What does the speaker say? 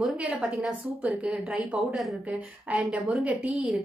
முருங்கையில பாத்தீங்கன்னா சூப் இருக்கு, dry powder இருக்கு, அண்ட் முருங்கை டீ இருக்கு.